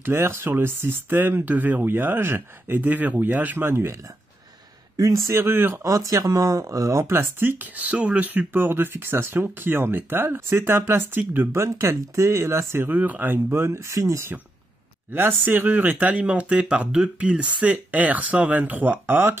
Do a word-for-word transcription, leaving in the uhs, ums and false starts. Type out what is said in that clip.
Clair sur le système de verrouillage et déverrouillage manuel. Une serrure entièrement en plastique, sauf le support de fixation qui est en métal. C'est un plastique de bonne qualité et la serrure a une bonne finition. La serrure est alimentée par deux piles C R cent vingt-trois A.